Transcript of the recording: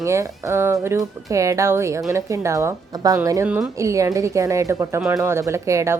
ഒരു കേടാവുകയോ അങ്ങനെയൊക്കെ ഉണ്ടാവാം. അപ്പോൾ അങ്ങനെയൊന്നും ഇല്ലാണ്ടിരിക്കാനായിട്ട് പൊട്ടമണോ അതേപോലെ കേടാവുകയോ.